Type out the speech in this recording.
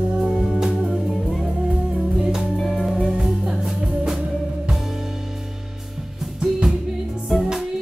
Deep inside.